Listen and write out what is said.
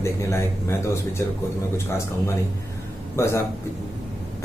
देखने लायक। मैं तो उस पिक्चर को तो मैं कुछ खास कहूँगा नहीं, बस आप।